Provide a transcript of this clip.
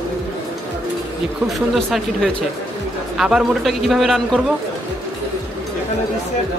জি, খুব সুন্দর সার্কিট হয়েছে। আবার মোটরটাকে কিভাবে রান করব? এখানে দিচ্ছে।